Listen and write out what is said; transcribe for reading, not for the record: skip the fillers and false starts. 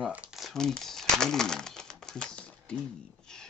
Right, 2020 Prestige.